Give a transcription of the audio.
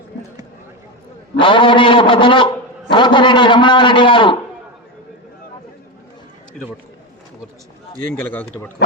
గౌరవనీయుల పెద్దలు పోతిరెడ్డి రమణారెడ్డి గారు. ఇటు పట్టుకో, ఏం గెలకాకు, ఇటు పట్టుకో.